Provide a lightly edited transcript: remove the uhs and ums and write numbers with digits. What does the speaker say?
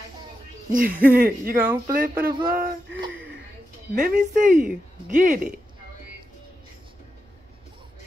You gonna flip for the vlog? Let me see you. Get it.